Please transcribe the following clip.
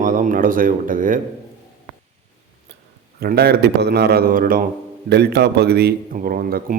மாதம் நடவு செய்யப்பட்டது. 2016வது வருடம் டெல்டா பகுதி அப்புறம் இந்த.